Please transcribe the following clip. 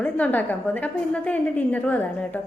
ഇന്നുണ്ടാക്കാൻ പോകുന്നത്. അപ്പോൾ ഇന്നത്തെ എന്റെ ഡിന്നറും അതാണ് കേട്ടോ.